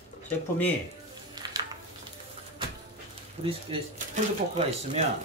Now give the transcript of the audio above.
제품이 Brisket pulled pork가 있으면.